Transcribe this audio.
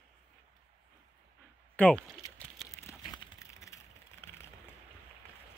Go.